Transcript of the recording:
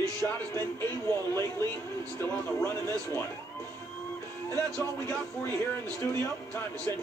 His shot has been AWOL lately. Still on the run in this one. And that's all we got for you here in the studio. Time to send